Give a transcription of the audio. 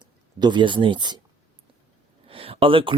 до в'язниці. Але